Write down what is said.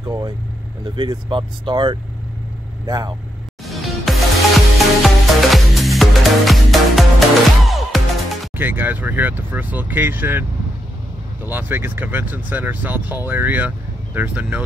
Going, and the video's about to start now. Okay guys, we're here at the first location, the Las Vegas Convention Center, South Hall area. There's the No.